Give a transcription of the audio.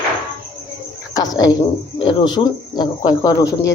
কাঁচা রসুন, দেখো কয়েক কয়েক রসুন দিয়ে।